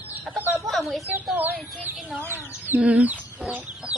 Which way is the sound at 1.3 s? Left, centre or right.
Right.